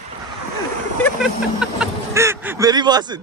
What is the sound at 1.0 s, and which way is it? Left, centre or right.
Speech, centre.